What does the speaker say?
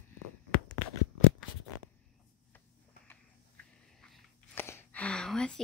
What's